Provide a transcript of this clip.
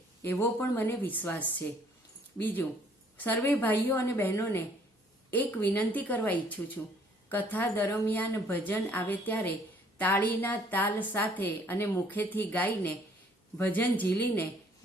એવો પણ મને વિશ્વાસ છે. બીજું, સર્વે ભાઈઓ અને બહેનોને એક વિનંતી કરવા ઈચ્છું છું. કથા દરમિયાન ભજન આવે ત્યારે તાળીના તાલ સાથે અને મુખેથી ગાઈને ભજન ઝીલીને.